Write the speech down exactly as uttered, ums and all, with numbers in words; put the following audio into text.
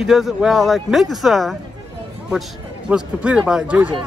He does it well, like Mikasa, which was completed by J J.